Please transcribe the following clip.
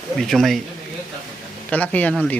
Medyo may kalakihan ng.